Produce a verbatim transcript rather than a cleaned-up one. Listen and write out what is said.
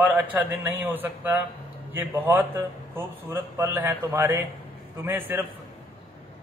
और अच्छा दिन नहीं हो सकता। ये बहुत खूबसूरत पल हैं तुम्हारे। तुम्हें सिर्फ।